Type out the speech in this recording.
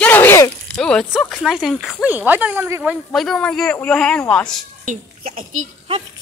Get over here! Oh, it's so nice and clean. Why don't you want to get your hand washed? I did have.